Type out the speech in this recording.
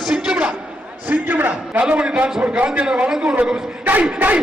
சிங்கம்டா, சிங்கம்டா. Nallamani transport காந்தியனர் வழங்கும் ஒரு. டேய் டேய்.